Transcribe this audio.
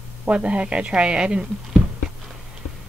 What the heck, I try it. I didn't.